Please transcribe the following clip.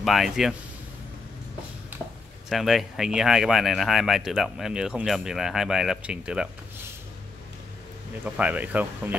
Bài riêng. Sang đây, hình như hai cái bài này là hai bài tự động, em nhớ không nhầm thì là hai bài lập trình tự động. Có phải vậy không? Không nhớ.